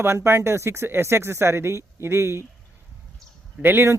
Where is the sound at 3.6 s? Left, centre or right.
Right.